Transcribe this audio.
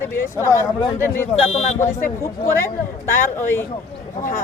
বিয়ে হয়েছিল, আমার বোনদের নির্যাতনা করেছে খুব করে, তার ওই।